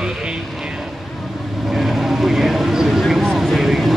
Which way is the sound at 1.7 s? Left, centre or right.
Centre.